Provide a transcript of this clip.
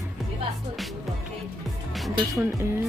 This one